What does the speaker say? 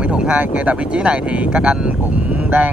Mỹ Thuận 2. Ngay tại vị trí này thì các anh cũng đang